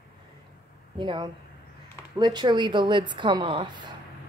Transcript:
You know, literally the lids come off.